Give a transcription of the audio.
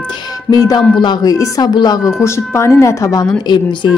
Meydan Bulağı, İsa Bulağı, Xurşudbani Natavanın ev muzeyi.